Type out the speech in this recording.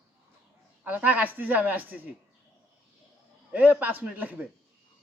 আচ্ছা থাক, আসতেছি, আমি আসতেছি। 5 মিনিট লাগবে।